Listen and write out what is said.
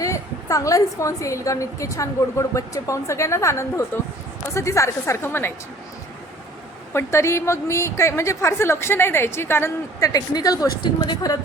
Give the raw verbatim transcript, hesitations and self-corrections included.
चांगला रिस्पॉन्स येईल, कारण इतके छान गोड गोड बच्चे पाहून सगळ्यांनाच आनंद होतो, असं ती सारखं सारखं म्हणायची. पण तरी मग मी काही म्हणजे फारसं लक्ष नाही द्यायची, कारण त्या टेक्निकल गोष्टींमध्ये खरं.